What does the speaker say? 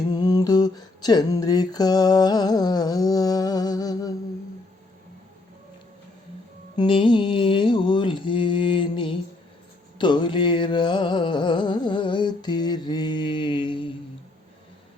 ఇందు చంద్రికా, నీవు లేని తొలి రాత్రి.